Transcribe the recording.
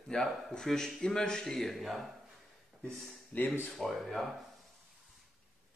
Ja, wofür ich immer stehe, ja, ist Lebensfreude, ja.